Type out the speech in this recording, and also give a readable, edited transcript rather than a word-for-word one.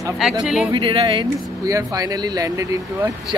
After the COVID era ends, we are finally landed into a